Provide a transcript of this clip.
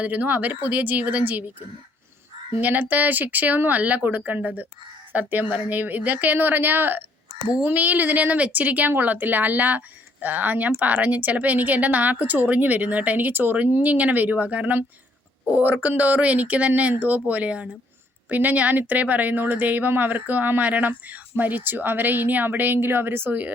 അവർ പുതിയ ജീവിതം ജീവിക്കുന്നു. ഇങ്ങനത്തെ ശിക്ഷയൊന്നും അല്ല കൊടുക്കേണ്ടത് സത്യം പറഞ്ഞാൽ. ഇതൊക്കെയെന്ന് പറഞ്ഞാൽ ഭൂമിയിൽ ഇതിനെയൊന്നും വെച്ചിരിക്കാൻ കൊള്ളത്തില്ല. അല്ല, ഞാൻ പറഞ്ഞ് ചിലപ്പോൾ എനിക്ക് എന്റെ നാക്ക് ചൊറിഞ്ഞ് വരുന്നു കേട്ടോ. എനിക്ക് ചൊറിഞ്ഞിങ്ങനെ വരുവാ. കാരണം ഓർക്കും തോറും എനിക്ക് തന്നെ എന്തോ പോലെയാണ്. പിന്നെ ഞാൻ ഇത്രേ പറയുന്നുള്ളൂ, ദൈവം അവർക്ക് ആ മരണം മരിച്ചു, അവരെ ഇനി അവിടെയെങ്കിലും അവർ.